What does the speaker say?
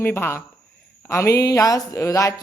तुम्ही पहा. आम्ही ह्या.